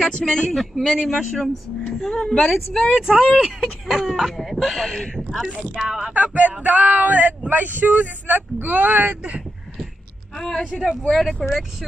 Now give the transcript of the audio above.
Catch many, many mushrooms, but it's very tiring. Yeah, everybody up and down, up and down, and my shoes is not good. Oh, I should have wear the correct shoes.